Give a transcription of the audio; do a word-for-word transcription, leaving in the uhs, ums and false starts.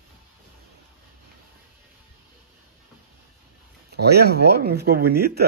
Olha a avó como ficou bonita.